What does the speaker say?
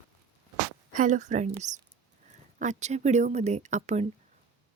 hello friends, आजच्या व्हिडिओमध्ये आपण